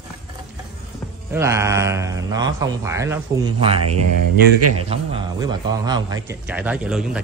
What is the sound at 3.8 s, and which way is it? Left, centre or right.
Speech, right.